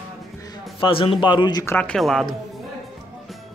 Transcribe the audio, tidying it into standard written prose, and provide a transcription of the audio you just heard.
Fazendo barulho de craquelado.